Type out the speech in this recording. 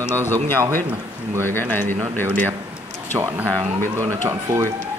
Nó giống nhau hết mà, 10 cái này thì nó đều đẹp. Chọn hàng bên tôi là chọn phôi.